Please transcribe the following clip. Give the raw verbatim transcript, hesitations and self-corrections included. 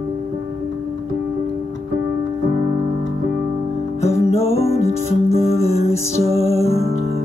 I've known it from the very start.